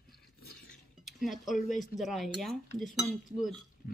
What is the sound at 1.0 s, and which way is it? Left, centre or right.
Speech, centre.